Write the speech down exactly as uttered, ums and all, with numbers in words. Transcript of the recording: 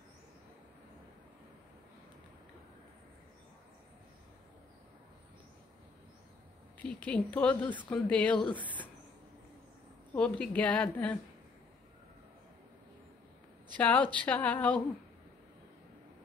Fiquem todos com Deus. Obrigada. Tchau, tchau.